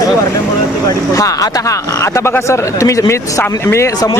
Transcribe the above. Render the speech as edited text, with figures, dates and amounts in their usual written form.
हां, आता बघा सर, तुम्ही मी समोर.